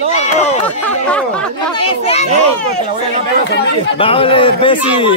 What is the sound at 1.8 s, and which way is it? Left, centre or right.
Speech, centre.